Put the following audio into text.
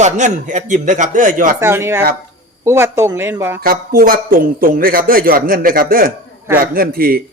อดเงินแอดยิมเด้อครับเด้อยอด เช้านี้ ครับ ปูว่าตรงเล่นบ่ ครับปูว่าตรงตรงเลยครับเด้อยอดเงินเด้อครับเด้อยอดเงินที่